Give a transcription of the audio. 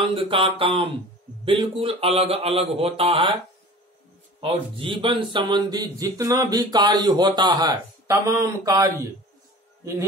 अंग का काम बिल्कुल अलग अलग होता है और जीवन संबंधी जितना भी कार्य होता है, तमाम कार्य इन्हीं।